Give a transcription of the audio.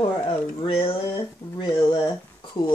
For a really, really cool.